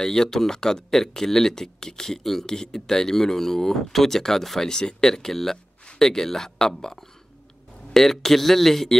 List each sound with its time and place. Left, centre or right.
0.0 s speech: centre
2.4 s speech: centre